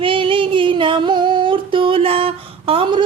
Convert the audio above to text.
వెలిగిన మూర్తుల.